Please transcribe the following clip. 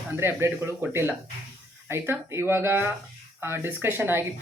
ಅಂದರೆ ಅಪ್ಡೇಟ್ಗಳು ಕೊಟ್ಟಿಲ್ಲ, ಆಯಿತಾ? ಇವಾಗ ಡಿಸ್ಕಷನ್ ಆಗಿತ್ತು.